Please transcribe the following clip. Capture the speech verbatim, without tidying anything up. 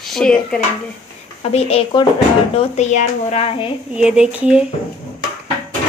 Share करेंगे। अभी एक और डो तैयार हो रहा है, ये देखिए।